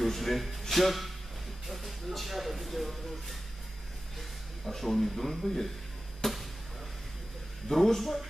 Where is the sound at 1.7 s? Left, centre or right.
Centre.